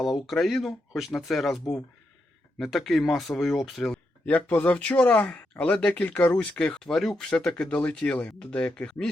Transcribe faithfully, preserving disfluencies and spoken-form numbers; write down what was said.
Україну, хоч на цей раз був не такий масовий обстріл, як позавчора, але декілька руських тварюк все-таки долетіли до деяких місць.